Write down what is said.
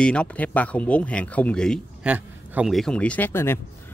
Inox thép 304 hàng không gỉ ha, không gỉ xét đó anh em.